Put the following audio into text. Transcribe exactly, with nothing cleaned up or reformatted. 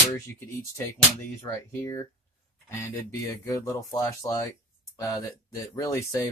You could each take one of these right here, and it'd be a good little flashlight uh, that, that really saves.